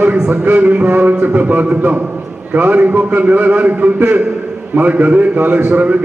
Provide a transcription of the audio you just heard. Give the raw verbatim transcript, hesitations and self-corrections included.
చక్కగా నీళ్ళు రావాలని చెప్పి ప్రార్థిద్దాం. కానీ ఇంకొక నెల కానీ ఇట్లుంటే మనకి అదే కాళేశ్వరమే.